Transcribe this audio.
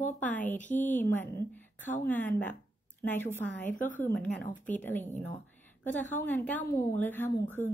ทั่วไปที่เหมือนเข้างานแบบ 9 to 5 ก็คือเหมือนงานออฟฟิศอะไรอย่างงี้เนาะ ก็จะเข้างาน9โมงเลิก5โมงครึ่ง